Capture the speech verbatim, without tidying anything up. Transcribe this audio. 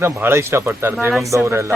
ಬಹಳ ಇಷ್ಟಪಡ್ತಾರೆ ದೇವಂಗದವರೆಲ್ಲ.